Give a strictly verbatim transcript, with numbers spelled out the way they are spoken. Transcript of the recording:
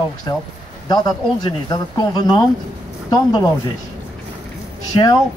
Tegenovergesteld, dat dat onzin is, dat het convenant tandeloos is. Shell.